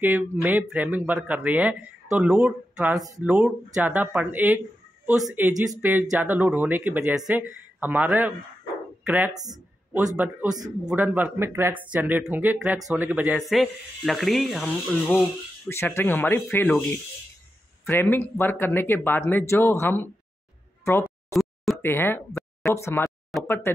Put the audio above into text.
के में framing work कर रहे हैं तो लोड ज़्यादा पड़ एक उस एजिस पे ज़्यादा लोड होने की वजह से हमारा क्रैक्स उस वुडन वर्क में क्रैक्स जनरेट होंगे। क्रैक्स होने की वजह से लकड़ी हम वो शटरिंग हमारी फेल होगी। फ्रेमिंग वर्क करने के बाद में जो हम प्रॉप करते हैं, प्रॉप्स हमारे प्रॉपर।